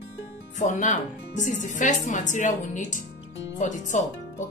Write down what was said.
For now, this is the first material we need for the top.